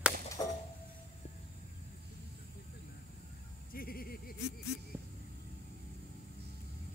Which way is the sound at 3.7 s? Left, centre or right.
Left.